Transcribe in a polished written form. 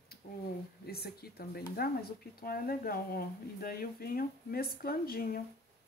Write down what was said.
Esse aqui também dá, mas o pituá é legal, ó. E daí eu venho mesclandinho.